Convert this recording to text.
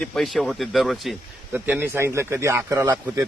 पैसे होते दरवर्षी? तर त्यांनी सांगितलं कधी 11 लाख होते.